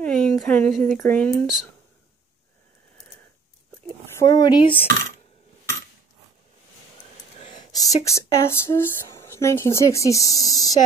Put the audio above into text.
You can kind of see the grains. 4 Woodies. 6 S's. 1967.